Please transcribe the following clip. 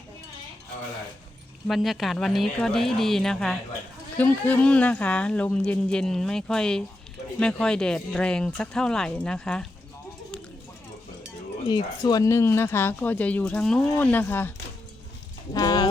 เอาอะไร บรรยากาศวันนี้ก็ดีดีๆนะคะ ครึ้มๆนะคะ ลมเย็นๆไม่ค่อยแดดแรงสักเท่าไหร่นะคะ อีกส่วนหนึ่งนะคะก็จะอยู่ทางนู้นนะคะ ทาง